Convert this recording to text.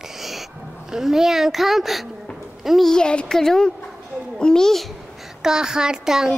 Մի անգամ մի երկրում մի կախարդանք։